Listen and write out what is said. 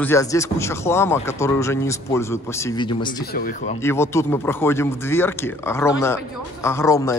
Друзья, здесь куча хлама, который уже не используют, по всей видимости. Веселый хлам. И вот тут мы проходим в дверки. Огромная, огромная.